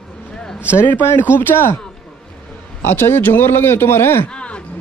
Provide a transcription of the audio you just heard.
शरीर पैंट खूब चा। अच्छा, ये झंगोर लगे तुम्हारे हैं?